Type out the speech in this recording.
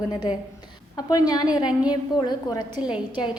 പോകുന്നത്. അപ്പോൾ ഞാൻ ഇറങ്ങിയപ്പോൾ കുറച്ച് ലേറ്റായിട്ട്.